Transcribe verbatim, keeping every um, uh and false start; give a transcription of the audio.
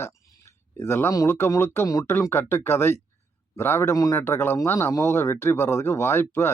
இதெல்லாம் முழுக்க முழுக்க முற்றிலும் கட்டுக்கதை. திராவிட முன்னேற்ற கழகம் தான் அமோக வெற்றி பெறதுக்கு வாய்ப்பு.